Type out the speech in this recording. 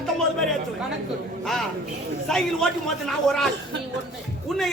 19 பேர் ஏற்றுவேன். கணக்கு. சைக்கிள் ஓட்டி மொத்தம் நான் ஒரு ஆள். நீ ஒண்ணு. உன்னை.